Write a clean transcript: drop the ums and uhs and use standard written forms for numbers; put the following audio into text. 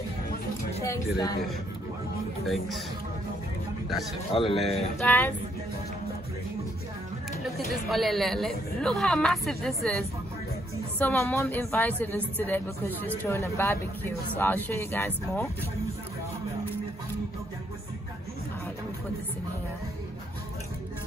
Thanks, Jërëjëf. Thanks. That's it. Olele. Guys, look at this olele. Look how massive this is. So my mom invited us today because she's throwing a barbecue. So I'll show you guys more. Let me put this in here.